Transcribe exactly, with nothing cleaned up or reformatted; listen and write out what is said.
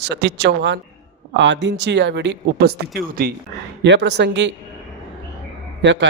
सतीश चव्हाण आदींची यावेळी उपस्थिती होती. या प्रसंगी या.